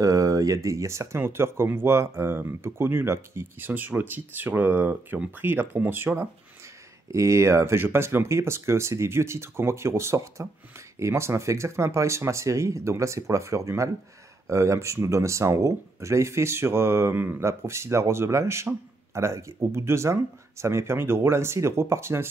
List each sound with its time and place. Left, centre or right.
0.0 s speech: right
7.1 s speech: right